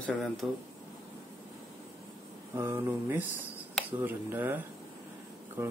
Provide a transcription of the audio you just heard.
Misalnya untuk numis suhu rendah. Kalau